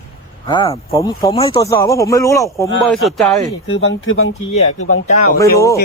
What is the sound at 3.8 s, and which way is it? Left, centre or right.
Speech, left.